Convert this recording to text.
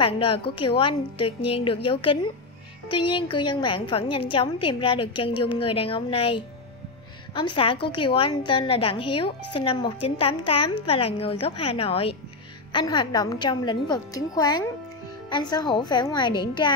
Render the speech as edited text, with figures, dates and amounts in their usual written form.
Bạn đời của Kiều Oanh tuyệt nhiên được giấu kín. Tuy nhiên, cư dân mạng vẫn nhanh chóng tìm ra được chân dung người đàn ông này. Ông xã của Kiều Oanh tên là Đặng Hiếu, sinh năm 1988 và là người gốc Hà Nội. Anh hoạt động trong lĩnh vực chứng khoán. Anh sở hữu vẻ ngoài điển trai.